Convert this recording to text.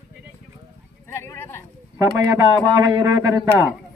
ಸಮಯದ ಅಭಾವ ಇರುವುದರಿಂದ.